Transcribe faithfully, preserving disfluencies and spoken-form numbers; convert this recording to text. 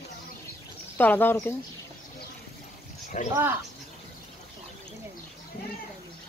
حطه على ظهره كده.